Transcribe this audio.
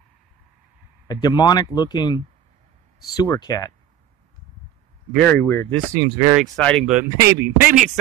A demonic looking sewer cat. Very weird. This seems very exciting, but maybe.